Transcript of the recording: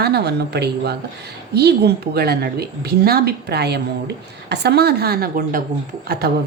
ಸ್ಥಾನವನ್ನು ಪಡೆಯುವಾಗ ಈ ಗುಂಪುಗಳ ನಡುವೆ ಭಿನ್ನಾಭಿಪ್ರಾಯ ಮೂಡಿ ಅಸಮಾಧಾನಗೊಂಡ ಗುಂಪು ಅಥವಾ.